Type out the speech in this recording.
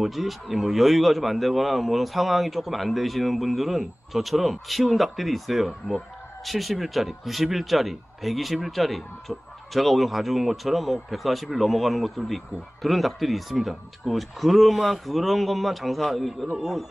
뭐지? 뭐 여유가 좀 안 되거나 뭐 상황이 조금 안 되시는 분들은 저처럼 키운 닭들이 있어요. 뭐 70일짜리, 90일짜리, 120일짜리, 제가 오늘 가져온 것처럼 뭐 140일 넘어가는 것들도 있고 그런 닭들이 있습니다. 그런 것만 장사.